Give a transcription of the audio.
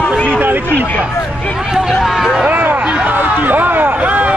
Meet the keeper.